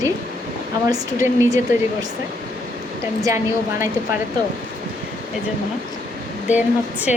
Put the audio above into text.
আমার স্টুডেন্ট নিজে তৈরি করছে, এটা আমি জানি ও বানাইতে পারে তো এই জন্য। দেন হচ্ছে।